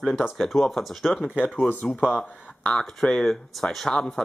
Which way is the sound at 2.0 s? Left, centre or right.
Left.